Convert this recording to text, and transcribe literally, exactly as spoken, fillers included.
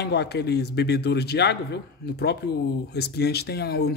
Igual aqueles bebedouros de água, viu? No próprio recipiente tem onde